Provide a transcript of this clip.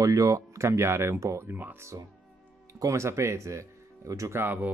Voglio cambiare un po' il mazzo. Come sapete, giocavo.